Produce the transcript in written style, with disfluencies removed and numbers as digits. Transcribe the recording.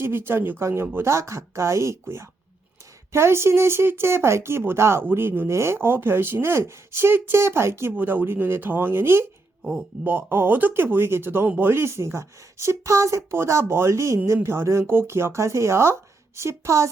12.6광년보다 가까이 있고요. 별씨는 실제 밝기보다 우리 눈에 별씨는 실제 밝기보다 우리 눈에 당연히 어둡게 보이겠죠. 너무 멀리 있으니까. 10파섹보다 멀리 있는 별은 꼭 기억하세요. 10파섹.